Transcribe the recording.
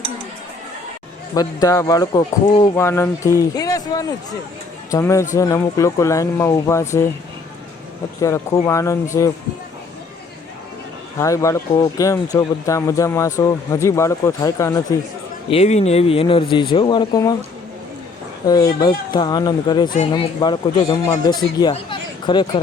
બધા બાળકો ખૂબ આનંદથી જમે છે અને અમુક લોકો લાઈનમાં ઊભા છે. અત્યારે ખૂબ આનંદ છે. હાય બાળકો, કેમ છો બધા? મજામાં છો? હજી બાળકો થાક્યા નથી, એવી ને એવી એનર્જી છે હો બાળકોમાં. એ બધા આનંદ કરે છે અને અમુક બાળકો જો જમવા બેસી ગયા ખરેખર.